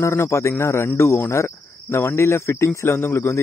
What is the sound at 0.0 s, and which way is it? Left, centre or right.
Speech, left.